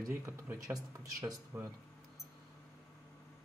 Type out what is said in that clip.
Людей, которые часто путешествуют.